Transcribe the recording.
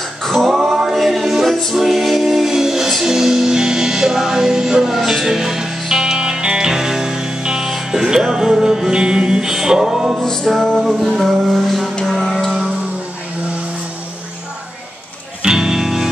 Caught in between the two dying branches, inevitably falls down, down, down, down.